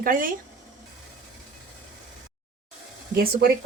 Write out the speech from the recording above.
નીકાળી લઈએ. ગેસ ઉપર એક